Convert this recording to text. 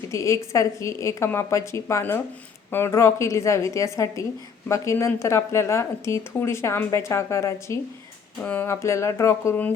ती एकसारखी एका मापाची पानं ड्रॉ केली जावीत यासाठी. बाकी नंतर आपल्याला ती थोडीशी आंब्याच्या आकाराची आपल्याला ड्रॉ करून.